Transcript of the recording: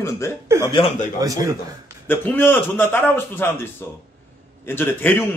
보이는데? 아, 미안합니다. 이거 안 보인다. 근데 보면 존나 따라하고 싶은 사람도 있어. 예전에 대륙.